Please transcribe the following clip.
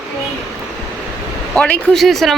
অনেক খুশি হয়েছিলাম।